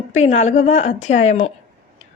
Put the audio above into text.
34వ అధ్యాయము.